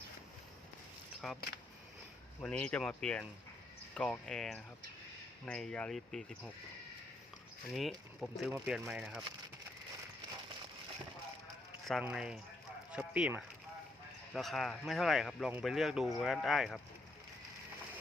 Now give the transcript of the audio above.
ครับ วันนี้จะมาเปลี่ยน กรองแอร์นะครับ ในยาริสปี 16 วันนี้ผมซื้อมาเปลี่ยนใหม่นะครับ สั่งใน Shopee มา ราคาไม่เท่าไหร่ครับ ลองไปเลือกดูได้ครับ